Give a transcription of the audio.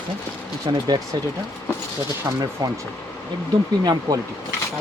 পিছনে back side এটা, এটা সামনের ফ্রন্ট সাইড, একদম প্রিমিয়াম কোয়ালিটি।